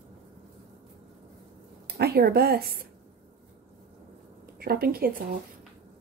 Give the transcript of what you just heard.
I hear a bus dropping kids off.